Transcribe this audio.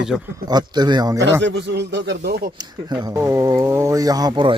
जब आते हुए आएंगे ना। पैसे वसूल तो कर दो। ओ यहाँ पर।